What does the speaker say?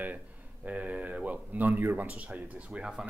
well, non-urban societies. We have an